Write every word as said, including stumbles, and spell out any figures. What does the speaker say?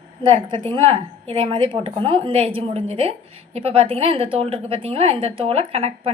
இந்த இருக்குது பார்த்தீங்களா, இதே மாதிரி போட்டுக்கணும். இந்த எஜ்ஜு முடிஞ்சுது. இப்போ பார்த்தீங்கன்னா இந்த தோல் இருக்குது பார்த்தீங்களா, இந்த தோலை கனெக்ட் பண்ணி.